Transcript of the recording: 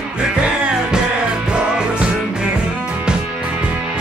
You can't get close to me.